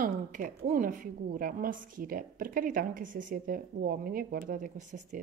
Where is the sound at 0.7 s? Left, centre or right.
Right.